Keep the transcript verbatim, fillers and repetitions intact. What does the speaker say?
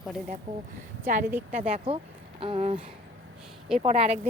করে। দেখো চারিদিকটা দেখো। এরপরে আরেকদিন।